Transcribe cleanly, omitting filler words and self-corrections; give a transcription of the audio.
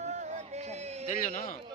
Dello no.